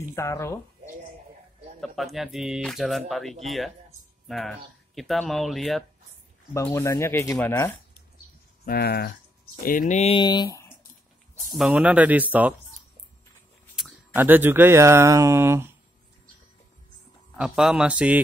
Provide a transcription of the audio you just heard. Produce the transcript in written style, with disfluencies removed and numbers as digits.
Bintaro, tepatnya di Jalan Parigi ya. Nah, kita mau lihat bangunannya kayak gimana. Nah, ini bangunan ready stock. Ada juga yang masih